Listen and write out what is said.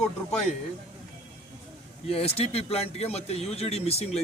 ಕೋಟಿ ರೂಪಾಯಿ ಈ STP ಪ್ಲಾಂಟ್ಗೆ ಮತ್ತು UGD missing.